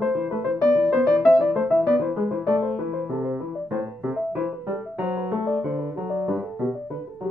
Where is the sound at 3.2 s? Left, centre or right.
Right.